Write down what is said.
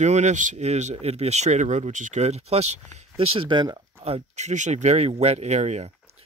Doing this is it'll be a straighter road, which is good. Plus, this has been a traditionally very wet area.